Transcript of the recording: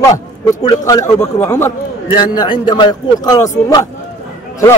الله وتقول قال أبو بكر وعمر، لأن عندما يقول قال رسول الله خلاص.